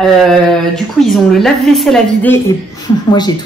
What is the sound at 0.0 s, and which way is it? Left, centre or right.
Speech, centre.